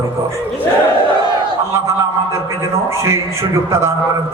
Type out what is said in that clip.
আল্লাহ তাআলা আমাদেরকে যেন সেই সুযোগটা দান করেন।